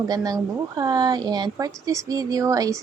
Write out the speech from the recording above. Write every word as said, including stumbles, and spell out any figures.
Magandang buhay! And for today's video ay.